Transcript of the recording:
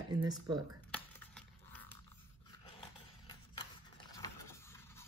In this book.